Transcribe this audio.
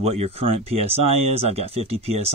What your current PSI is. I've got 50 PSI.